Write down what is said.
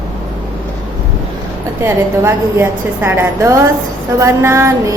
અત્યારે તો વાગી ગયા છે 10:30 સવારના ને.